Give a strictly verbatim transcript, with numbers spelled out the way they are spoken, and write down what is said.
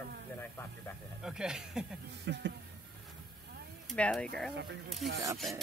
And then I slapped your back of the head. Okay. Valley Girl. Stop it.